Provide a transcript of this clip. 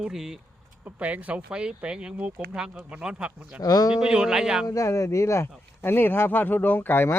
ตี้แป๋งเสาไฟ แป๋งหยัง หมู่กรมทางก็มานอนพักเหมือนกั๋น เออ มีประโยชน์หลายอย่าง ได้ ได้ ดีละ ครับ อันนี้ถ้าพระธุดงค์ไก๋มา